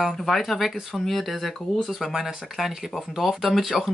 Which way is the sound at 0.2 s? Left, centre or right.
Centre.